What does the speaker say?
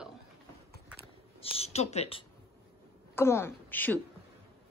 Stop it. Come on, shoot.